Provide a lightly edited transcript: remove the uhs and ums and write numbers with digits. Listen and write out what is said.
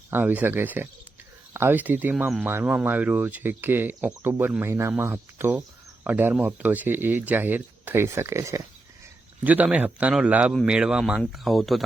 આવી શકે છે. આવી સ્થિતિમાં માનવામાં આવી રહ્યું છે કે ઓક્ટોબર મહિનામાં હપ્તો, 18મો હપ્તો છે એ જાહેર થઈ શકે છે. જો તમે હપ્તાનો લાભ મેળવવા માંગતા હો તો.